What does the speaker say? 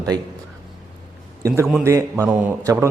ఉంటాయి. ఇంతకుముందే మనం చెప్పడం.